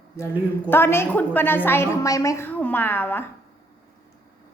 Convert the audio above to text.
อย่าลืมกด ตอนนี้คุณปณชัยทำไมไม่เข้ามาวะ